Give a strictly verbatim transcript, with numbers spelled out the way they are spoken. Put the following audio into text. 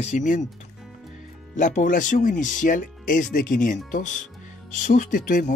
Crecimiento. La población inicial es de quinientos. Sustituimos.